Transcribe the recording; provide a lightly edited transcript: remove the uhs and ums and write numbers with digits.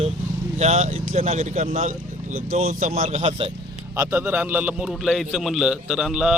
ह्या इथल्या नागरिकांना जवळचा मार्ग हाच आहे. आता जर आणला मुरुडला यायचं म्हणलं तर आणला.